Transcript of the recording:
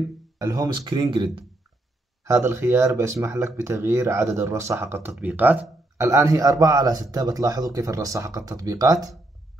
ال home screen grid، هذا الخيار بيسمح لك بتغيير عدد الرصة حق التطبيقات. الآن هي 4 على 6، بتلاحظوا كيف الرصة حق التطبيقات.